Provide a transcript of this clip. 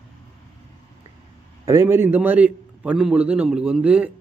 அதேமாதிரி இந்த மாதிரி பண்ணும் பொழுது நம்மளுக்கு வந்து